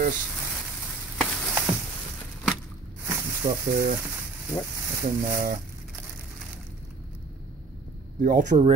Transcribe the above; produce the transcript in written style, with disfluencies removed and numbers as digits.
Some stuff there. What? Some, the ultra